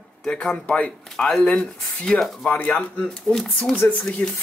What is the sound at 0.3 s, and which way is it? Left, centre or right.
Speech, centre.